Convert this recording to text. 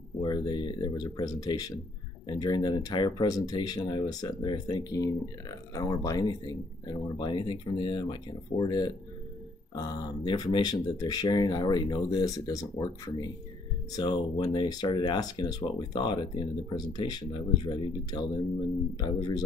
where there was a presentation. And during that entire presentation, I was sitting there thinking, I don't want to buy anything. I don't want to buy anything from them. I can't afford it. The information that they're sharing, I already know this. It doesn't work for me. So when they started asking us what we thought at the end of the presentation, I was ready to tell them, and I was resigned.